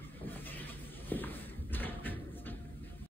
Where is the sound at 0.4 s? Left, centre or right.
Centre.